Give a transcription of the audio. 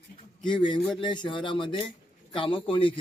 की वेंगुर्ले शहरामध्ये कामं कोणी केली.